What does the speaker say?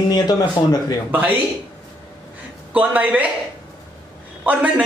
नहीं है तो मैं फोन रख रही हूँ। भाई कौन भाई बे? और मैं।